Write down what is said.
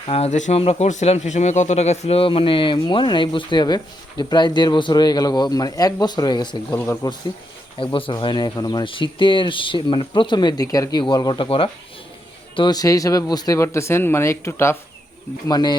যে সময় আমরা করছিলাম সে সময় কত টাকা ছিল মানে মনে নাই, বুঝতে হবে যে প্রায় 1.5 বছর হয়ে গেল, মানে 1 বছর হয়ে গেছে গোয়ালঘর করছি, 1 বছর হয় না এখনও, মানে শীতের মানে প্রথমের দিকে আর কি গোয়ালঘরটা করা। তো সেই হিসাবে বুঝতেই পারতেছেন মানে একটু টাফ মানে।